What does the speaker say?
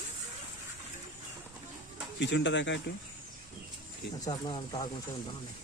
পিছনটা দেখা একটু। আচ্ছা, আপনার আমি টাকা।